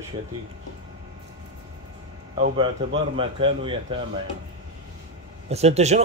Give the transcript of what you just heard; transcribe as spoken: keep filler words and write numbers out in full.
يتيم، أو باعتبار ما كانوا يتامى يعني. بس انت شنو؟